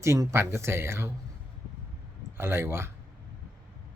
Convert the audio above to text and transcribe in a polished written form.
จริงปั่นกระแสเอา อะไรวะ